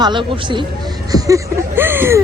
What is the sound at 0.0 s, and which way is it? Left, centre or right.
Speech, centre.